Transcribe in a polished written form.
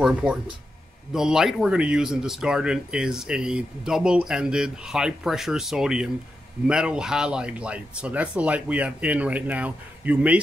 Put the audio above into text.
Important. The light we're going to use in this garden is a double-ended high-pressure sodium metal halide light. So that's the light we have in right now. You may